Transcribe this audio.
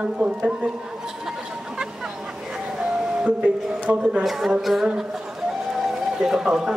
งก่อนแป๊บนึง เพิ่งไปเข้าธนาคารมา เดี๋ยวกระเป๋าตังค์